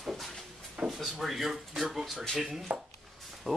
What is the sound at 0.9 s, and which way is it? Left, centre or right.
Drawer open or close, centre.